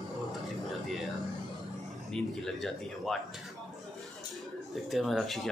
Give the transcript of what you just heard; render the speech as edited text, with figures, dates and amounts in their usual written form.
बहुत तकलीफ हो जाती है यार, नींद की लग जाती है वाट। देखते हैं मीनाक्षी क्या।